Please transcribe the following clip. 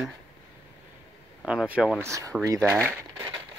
I don't know if y'all want to read that.